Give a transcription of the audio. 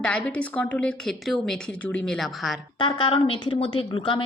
Diabetes কন্ট্রোলের ক্ষেত্রেও মেথির জুড়ি মেলা ভার। তার কারণ মেথির মধ্যে গ্লুকামেন।